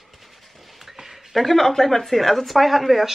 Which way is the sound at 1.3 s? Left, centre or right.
Centre.